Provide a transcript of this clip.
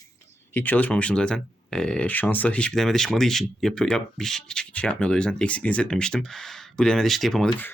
Hiç çalışmamıştım zaten. Şansa hiçbir denemede çıkmadığı için hiç şey yapmıyordu, o yüzden eksikliğini hissetmemiştim. Bu denemede işte yapamadık.